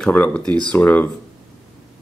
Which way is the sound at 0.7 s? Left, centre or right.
Left.